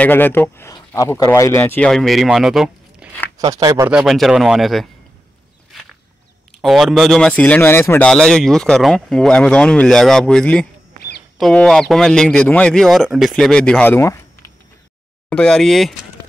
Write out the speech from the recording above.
Cycle है तो आपको करवा ही लेना चाहिए भाई, मेरी मानो तो सस्ता ही पड़ता है पंचर बनवाने से। और मैं सीलेंट मैंने इसमें डाला है जो यूज़ कर रहा हूँ वो अमेज़ोन में मिल जाएगा आपको इजीली, तो वो आपको मैं लिंक दे दूँगा इजी और डिस्प्ले पे दिखा दूँगा। तो यार ये।